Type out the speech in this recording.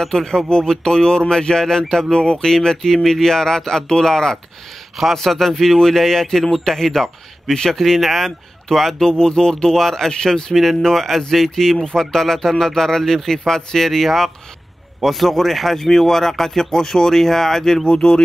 الحبوب الطيور مجالا تبلغ قيمة مليارات الدولارات، خاصة في الولايات المتحدة. بشكل عام تعد بذور دوار الشمس من النوع الزيتي مفضلة نظرا لانخفاض سعرها وصغر حجم ورقة قشورها عن البذور.